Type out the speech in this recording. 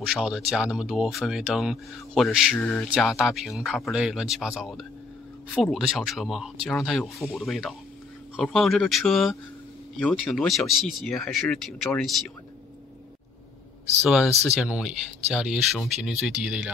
哨的加那么多氛围灯，或者是加大屏 CarPlay 乱七八糟的。复古的小车嘛，就让它有复古的味道。何况这个车有挺多小细节，还是挺招人喜欢的。44000公里，家里使用频率最低的一辆。